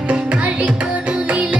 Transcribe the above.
വഴിക്കൊരു.